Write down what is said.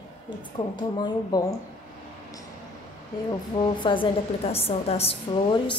Ele ficou um tamanho bom. Eu vou fazendo a aplicação das flores.